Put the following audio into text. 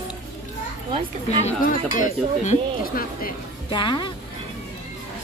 Why is the Sắp lên trước đi. It's not thick. Cá.